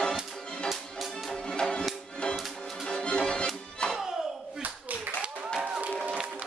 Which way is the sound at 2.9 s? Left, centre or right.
Left.